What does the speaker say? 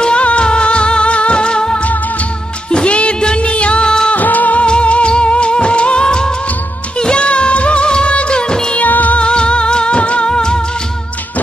ये दुनिया हो या वो दुनिया।